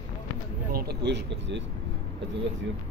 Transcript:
Ну, он такой же, как здесь. Один в один.